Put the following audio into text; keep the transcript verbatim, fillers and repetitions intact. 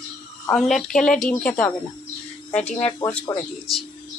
Omelette খেলে ডিম খেতে হবে না, তাই ডিমের পোচ করে দিয়েছি।